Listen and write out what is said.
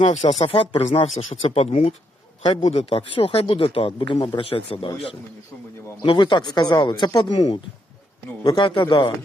Признався, Асафат признався, що це подмут. Хай буде так. Все, хай буде так. Будемо обращатися далі. Ну, як мені, що мені вам? Ну ви так сказали, це подмут. Ну, Ви кажете, да.